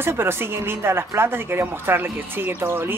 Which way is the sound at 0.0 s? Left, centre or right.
Right.